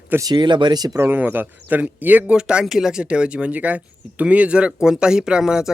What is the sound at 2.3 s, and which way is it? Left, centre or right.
Speech, centre.